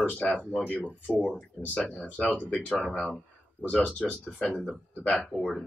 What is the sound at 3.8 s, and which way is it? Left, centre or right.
Speech, left.